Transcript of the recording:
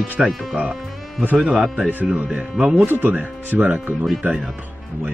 行きたいとか、まあ、そういうのがあったりするので、まあ、もうちょっとね、しばらく乗りたいなと思い